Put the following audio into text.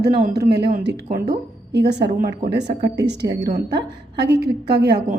ಅದನ್ನು ಒಂದ್ರ ಮೇಲೆ ಒಂದು ಇಟ್ಕೊಂಡು ಈಗ ಸರ್ವ್ ಮಾಡಿಕೊಂಡ್ರೆ ಸಖತ್ ಟೇಸ್ಟಿಯಾಗಿರುವಂಥ ಹಾಗೆ ಕ್ವಿಕ್ಕಾಗಿ ಆಗುವಂಥ.